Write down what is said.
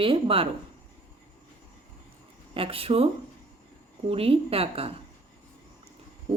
12, 120 টাকা।